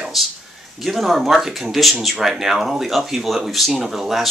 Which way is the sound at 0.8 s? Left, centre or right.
Centre.